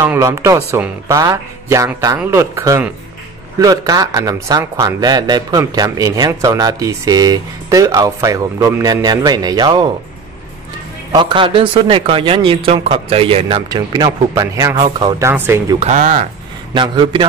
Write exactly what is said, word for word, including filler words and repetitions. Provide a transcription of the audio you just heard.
องล้อมต่อส่งป้ายางตังลดเครื่อง ลดก้าอันนำสร้างขวัญและได้เพิ่มแถมเอ็นแห้งเจ้านาตีเสเตื้อเอาไฟห่มลมแน่นๆไว้ในเย้า ออกคาเรื่องสุดในกอย้อนยินจมขอบใจใหญ่นำถึงพี่น้องผู้ปันแห้งเฮาเขาดังเซงอยู่ค่านางฮือพี่น้อง